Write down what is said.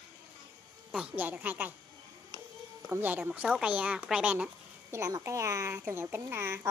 Đây, về được hai cây. Cũng về được một số cây Ray-Ban nữa. Với lại một cái thương hiệu kính.